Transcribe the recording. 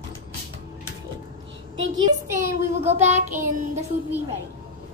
Thank you. And we will go back and the food will be ready.